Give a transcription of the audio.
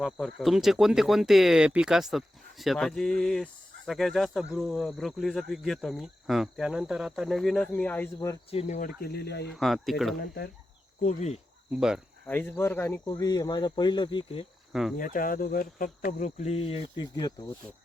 वापर करतो. तुमचे कोणते कोणते पीक असतात शेतात? माझी सगळ्यात जास्त ब्रोकलीचं पीक घेतो मी. त्यानंतर आता नवीनच मी आईसबर्गची निवड केलेली आहे. तिकडं. त्याच्यानंतर कोबी. आईसबर्ग आणि कोबी हे माझं पहिलं पीक आहे. मी याच्या अगोदर फक्त ब्रोकली हे पीक घेतो होतो.